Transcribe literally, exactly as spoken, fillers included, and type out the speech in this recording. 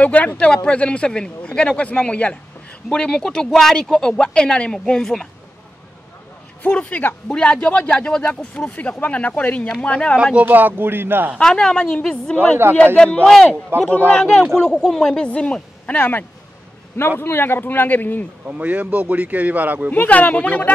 Gwe natutte wa President Museveni agenda okwesima mu yala. Buli mukutu gwaliko ogwa N R M gunvuma. Full Figure buli ajoboja ajoboza ku Full Figure kubanga nakola erinnya mwana abamanyi. Bagoba gulina. Ani amanyi mbizzi mmwe nkuyege mmwe mutunulanga enkulukuku mmwe mbizzi mmwe. Ani amanyi? N'obutunulanga batunulanga ebinyinyi. Omuyembe oguliko ebibala gwe. Mugamba mbu muli.